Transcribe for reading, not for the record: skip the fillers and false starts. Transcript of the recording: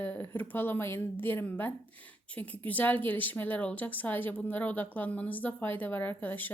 hırpalamayın derim ben. Çünkü güzel gelişmeler olacak. Sadece bunlara odaklanmanızda fayda var arkadaşlar.